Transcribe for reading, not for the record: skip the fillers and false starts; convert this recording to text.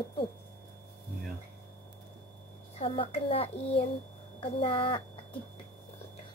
Tuh. Iya. Sama kena TV.